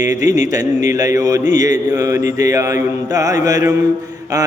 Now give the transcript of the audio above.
മേദിനി തന്നിളയോനിജയായുണ്ടായി വരും.